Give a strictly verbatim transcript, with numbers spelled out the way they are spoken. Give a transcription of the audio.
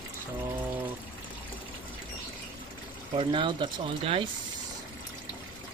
So for now, that's all guys.